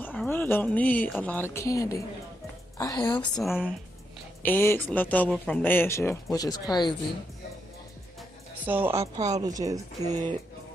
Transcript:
I really don't need a lot of candy. I have some eggs left over from last year, which is crazy. So I probably just get